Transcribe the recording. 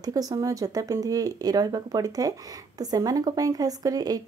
ଅଧିକ ସମୟ ଜୋତା ପିନ୍ଧି ରହିବାକୁ ପଡ଼ିଥାଏ, ତ ସେମାନଙ୍କ ପାଇଁ ଖାସ୍ କରି ଏଇ।